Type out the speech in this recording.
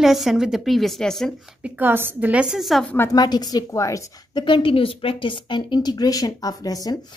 Lesson with the previous lesson, because the lessons of mathematics requires the continuous practice and integration of lesson.